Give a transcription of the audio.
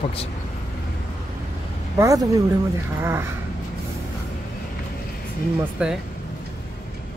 पक्षी बघा तुम्ही व्हिडिओमध्ये. हा सीन मस्त आहे.